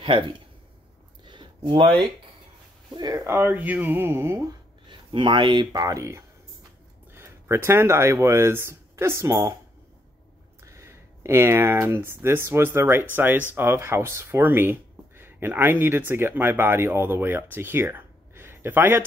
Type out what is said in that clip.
Heavy. Like, where are you? My body. Pretend I was this small, and this was the right size of house for me, and I needed to get my body all the way up to here. If I had